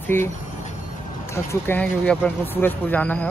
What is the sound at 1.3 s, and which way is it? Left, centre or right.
Speech, centre.